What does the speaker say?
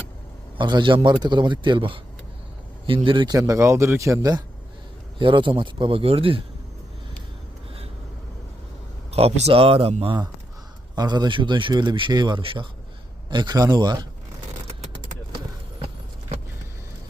Arka camları tek otomatik değil bak. İndirirken de kaldırırken de yer otomatik baba, gördü. Kapısı ağır ama ha. Arkada şuradan şöyle bir şey var uşak. Ekranı var.